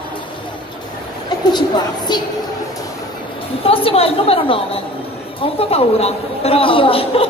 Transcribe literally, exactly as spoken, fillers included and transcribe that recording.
Eccoci qua, sì. Il prossimo è il numero nove. Ho un po' paura, però. Io.